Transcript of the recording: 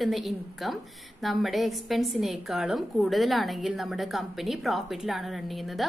കിട്ടുന്ന ഇൻകം നമ്മുടെ എക്സ്പെൻസിനേക്കാളും കൂടുതലാണെങ്കിൽ നമ്മുടെ കമ്പനി പ്രോഫിറ്റിലാണ് റൺ ചെയ്യുന്നത്.